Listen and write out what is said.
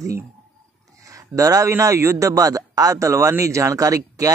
દરાવીના યુદ્ધ બાદ આ તલવારની જાણકારી ક્યાંય.